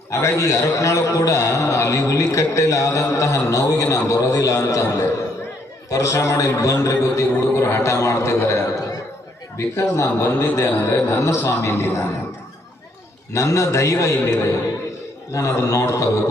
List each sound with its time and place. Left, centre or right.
0.1 s a man's voice: left
13.3 s a man's voice: left